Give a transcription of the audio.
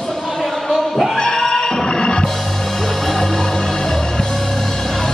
Somebody ought to go.